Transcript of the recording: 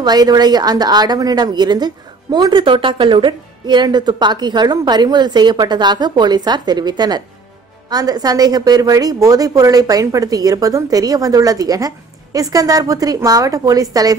வயதுடைய அந்த ஆடவனிடம் இருந்து 3 தோட்டாக்களுடன் 2 துப்பாக்கிகளும் பறிமுதல் செய்யப்பட்டதாக போலீசார் தெரிவித்தனர். அந்த சந்தேக பேர் வழி போதைப் பொருளை பயன்படுத்தி இருப்பதும் தெரிய வந்துள்ளது என இஸ்கந்தார் புத்ரி மாவட்ட போலீஸ் தலைவர்.